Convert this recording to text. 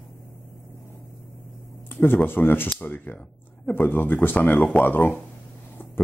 Questi qua sono gli accessori che ha. E poi dotato di questo anello quadro.